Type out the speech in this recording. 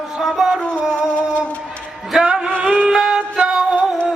সাবারু জান্নাতাও।